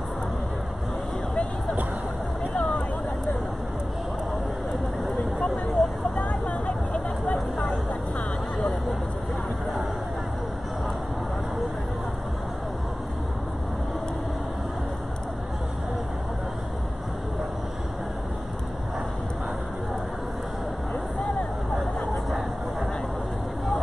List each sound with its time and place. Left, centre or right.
5.4 s vehicle: centre
6.1 s a sound: left
21.7 s vehicle: centre